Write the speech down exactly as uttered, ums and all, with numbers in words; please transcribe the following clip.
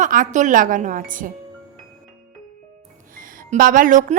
আতর লাগানো আছে। বাবা লোকনাথ।